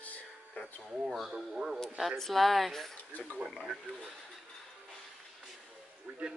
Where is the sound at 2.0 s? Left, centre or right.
Centre.